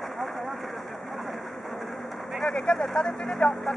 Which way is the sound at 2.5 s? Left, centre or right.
Left.